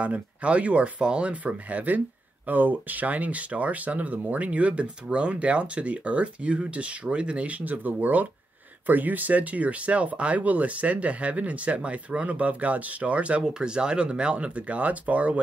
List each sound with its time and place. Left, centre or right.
0.0 s speech: right
13.4 s speech: right